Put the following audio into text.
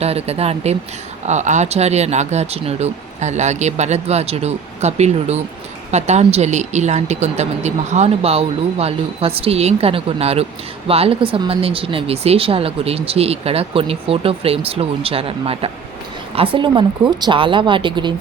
కదా, అంటే ఆచార్య నాగార్జునుడు, అలాగే భరద్వాజుడు, కపిలుడు, పతాంజలి ఇలాంటి కొంతమంది మహానుభావులు వాళ్ళు ఫస్ట్ ఏం కనుగొన్నారు, వాళ్ళకు సంబంధించిన విశేషాల గురించి ఇక్కడ కొన్ని ఫోటో ఫ్రేమ్స్లో ఉంచారనమాట. అసలు మనకు చాలా వాటి గురించి.